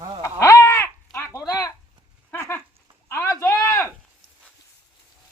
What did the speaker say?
હા, આ ઘોડા, આ જો.